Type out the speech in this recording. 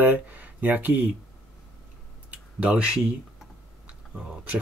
Nějaký další.